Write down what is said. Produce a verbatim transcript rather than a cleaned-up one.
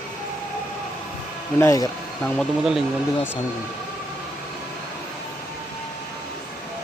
விநாயகர். நாங்கள் முத முதல்ல இங்கே வந்து தான் சாமி கும்பிட்டோம்.